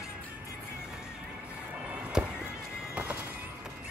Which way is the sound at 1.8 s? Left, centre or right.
Centre.